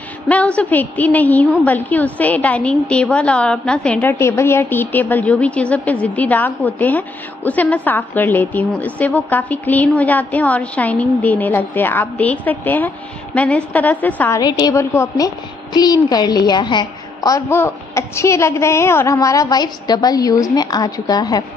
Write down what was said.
मैं उसे फेंकती नहीं हूँ, बल्कि उसे डाइनिंग टेबल और अपना सेंटर टेबल या टी टेबल, जो भी चीज़ों पे ज़िद्दी दाग होते हैं उसे मैं साफ़ कर लेती हूँ। इससे वो काफ़ी क्लीन हो जाते हैं और शाइनिंग देने लगते हैं। आप देख सकते हैं मैंने इस तरह से सारे टेबल को अपने क्लीन कर लिया है और वो अच्छे लग रहे हैं और हमारा wipes double use में आ चुका है।